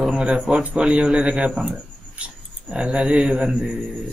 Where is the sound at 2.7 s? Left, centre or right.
Right.